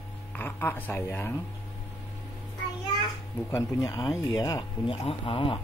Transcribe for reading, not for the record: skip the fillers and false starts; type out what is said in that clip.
Aa sayang. Ayah. Bukan punya ayah, punya Aa.